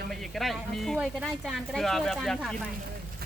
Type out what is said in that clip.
มาอีกก็ได้ เอา มี ถ้วยก็ได้จานก็ได้ เผื่อ ช่วยกัน แบบอยากกิน ค่ะไป